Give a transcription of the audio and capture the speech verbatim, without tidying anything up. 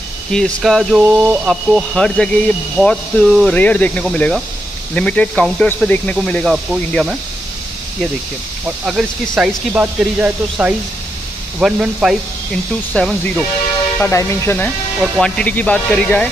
कि इसका जो आपको हर जगह ये बहुत रेयर देखने को मिलेगा, लिमिटेड काउंटर्स पे देखने को मिलेगा आपको इंडिया में। ये देखिए, और अगर इसकी साइज़ की बात करी जाए तो size one one five into seven zero का डायमेंशन है। और क्वांटिटी की बात करी जाए।